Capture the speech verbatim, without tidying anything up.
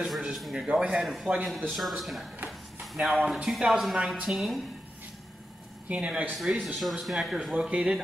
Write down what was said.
We're just gonna go ahead and plug into the service connector. Now on the two thousand nineteen Can-Am X threes, the service connector is located